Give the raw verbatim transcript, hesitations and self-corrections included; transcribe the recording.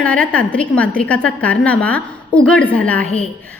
करणाऱ्या तांत्रिक मांत्रिकाचा कारनामा उघड झाला आहे.